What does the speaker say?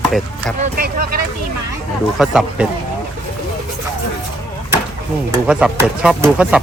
เป็ดครับ เออไก่ทอดก็ได้สี่ไม้ มาดูเขาสับเป็ด ดูเขาสับเป็ดชอบดูเขาสับ